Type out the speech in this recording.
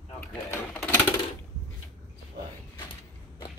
Okay. It's fine.